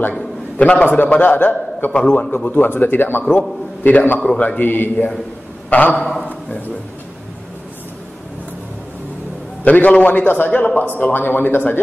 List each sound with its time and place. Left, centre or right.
0.6 s a man's voice: left
0.8 s a man's voice: left
1.9 s a man's voice: centre
2.1 s speech: left
9.7 s speech: left